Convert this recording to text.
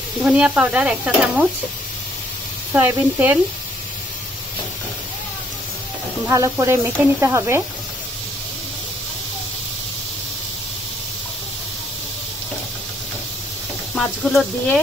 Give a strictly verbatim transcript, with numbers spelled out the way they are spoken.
ধনিয়া পাউডার এক চা চামচ, সয়াবিন তেল। ভালো করে মেখে নিতে হবে। মাছগুলো দিয়ে।